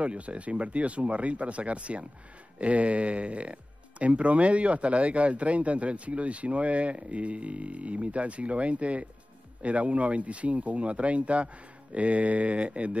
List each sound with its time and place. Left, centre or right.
0.0 s speech: right